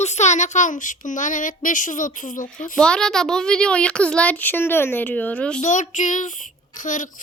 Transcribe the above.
Tane kalmış bundan, evet, 539. Bu arada bu videoyu kızlar için de öneriyoruz. 440.